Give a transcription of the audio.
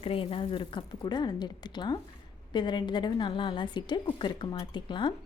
இருக்கிற ஏதாவது ஒரு கப்பு கூட அளந்து எடுத்துக்கலாம். இப்போ இதை 2 தடவை நல்லா அலசிட்டு குக்கருக்கு மாற்றிக்கலாம்.